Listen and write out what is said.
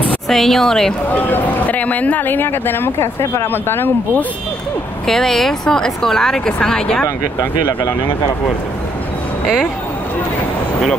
Señores, tremenda línea que tenemos que hacer para montar en un bus. Que de esos escolares que están allá. Tranquila, que la unión está a la fuerza. ¿Eh?